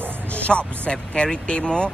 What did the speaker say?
Shops have carried Themo.